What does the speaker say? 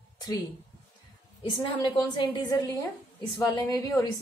3। इसमें हमने कौन से इंटीजर लिए हैं, इस वाले में भी और इस।